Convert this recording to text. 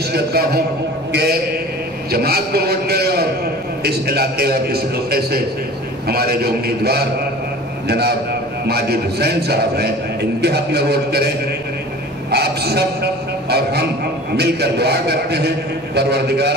करता हूँ कि जमात को वोट करें और इस इलाके और इस हल्के से हमारे जो उम्मीदवार जनाब माजिद हुसैन साहब हैं, इनके हक में वोट करें। आप सब और हम मिलकर दुआ करते हैं, परवरदिगार।